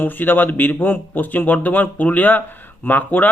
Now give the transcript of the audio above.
Murshidabad, Birbhum, Paschim Bardhaman, Purulia, Bankura.